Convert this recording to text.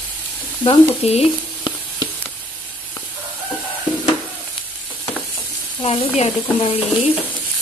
bawang putih, lalu diaduk kembali.